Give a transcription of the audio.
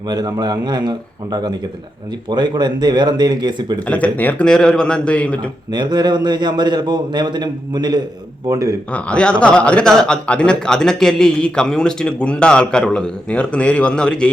ഇവന്മാർ നമ്മളെ അങ്ങനെ അങ്ങ് ഉണ്ടാക്കാൻ നിൽക്കത്തില്ല. ഈ പുറകെ കൂടെ വേറെ എന്തെങ്കിലും കേസ് പെടുത്തി അല്ല, നേർക്ക് നേരെ അവർ വന്നാൽ എന്ത് ചെയ്യാൻ പറ്റും? നേർക്ക് നേരെ വന്നു കഴിഞ്ഞാൽ അമ്മമാർ ചിലപ്പോൾ നിയമത്തിന് മുന്നിൽ പോകേണ്ടി വരും. അതിനൊക്കെയല്ലേ ഈ കമ്മ്യൂണിസ്റ്റിന് ഗുണ്ട ആൾക്കാരുള്ളത്. നേർക്ക് നേരി വന്ന് അവർ.